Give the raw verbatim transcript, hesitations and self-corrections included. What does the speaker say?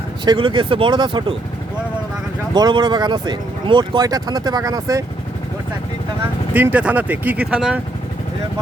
সেগুলো কি হচ্ছে বড় না ছোট? বড় বড় বাগান সব। বড় বড় বাগান আছে। মোট কয়টা থানাতে বাগান আছে? তিনটে থানাতে। কি কি থানা?